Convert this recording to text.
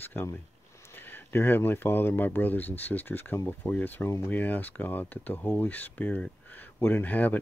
Coming. Dear Heavenly Father, my brothers and sisters come before your throne. We ask, God, that the Holy Spirit would inhabit